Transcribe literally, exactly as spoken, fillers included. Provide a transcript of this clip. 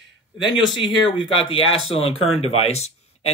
Then you'll see here we've got the Astell and Kern device.